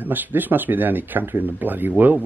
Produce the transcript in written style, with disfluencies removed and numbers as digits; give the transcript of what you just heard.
This must be the only country in the bloody world.